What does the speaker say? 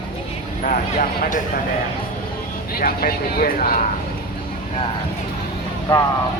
นะยังไม่ได้แสดง ยังไม่ถึงเวลา นะ ก็